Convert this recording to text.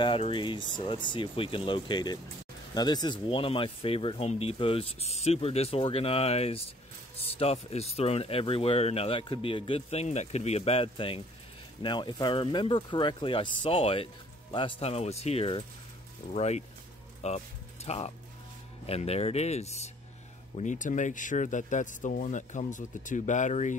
Batteries, so let's see if we can locate it. Now this is one of my favorite Home Depots, super disorganized, stuff is thrown everywhere. Now that could be a good thing, that could be a bad thing. Now if I remember correctly, I saw it last time I was here, right up top. And there it is. We need to make sure that that's the one that comes with the two batteries.